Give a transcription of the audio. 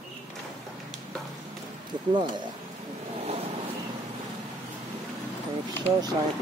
कितना आया? 137।